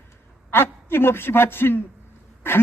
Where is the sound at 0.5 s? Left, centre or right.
Left.